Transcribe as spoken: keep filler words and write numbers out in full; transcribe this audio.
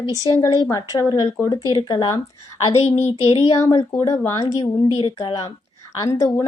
விஷயங்களை மற்றவர்கள் கொடுத்திருக்கலாம். அதை நீ தெரியாமல் கூட வாங்கி உண்டிருக்கலாம். அந்த உண.